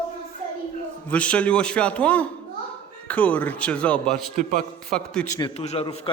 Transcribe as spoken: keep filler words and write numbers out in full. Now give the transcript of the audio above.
Wystrzeliło światło? Kurczę, zobacz, ty pak- faktycznie tu żarówka.